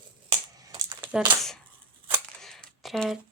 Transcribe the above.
Зараз. Треба.